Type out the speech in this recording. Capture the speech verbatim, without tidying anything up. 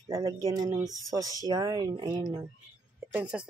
Lalagyan na ng sauce yarn. Ayan na. Itong sauce.